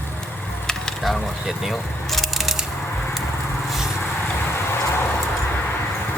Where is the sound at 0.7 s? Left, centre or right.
Centre.